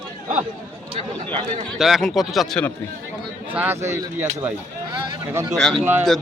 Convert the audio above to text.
তা এখন কত চাচ্ছেন আপনি? আছে, কি আছে ভাই এখন?